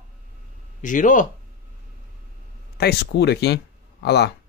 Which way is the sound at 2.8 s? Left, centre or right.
Left.